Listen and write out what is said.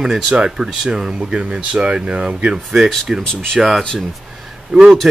Inside pretty soon, and we'll get them inside and we'll get them fixed, get them some shots, and it will take.